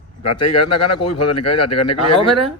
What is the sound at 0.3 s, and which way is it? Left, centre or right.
A man's voice, left.